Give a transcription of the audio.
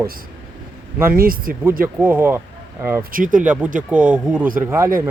Ось. На місці будь-якого вчителя, будь-якого гуру з регаліями.